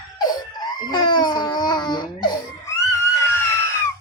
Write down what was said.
Iharap mo sa'yo.